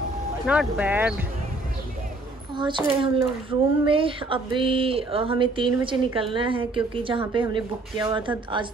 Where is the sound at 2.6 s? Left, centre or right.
Centre.